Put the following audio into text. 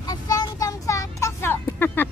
I send them to a castle.